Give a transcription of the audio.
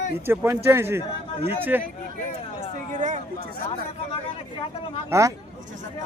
हिचे 85. हिचे? हा.